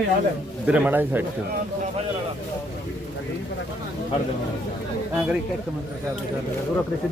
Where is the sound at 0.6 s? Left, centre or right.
Centre.